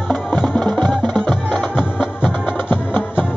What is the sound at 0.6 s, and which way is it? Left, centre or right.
Music, centre.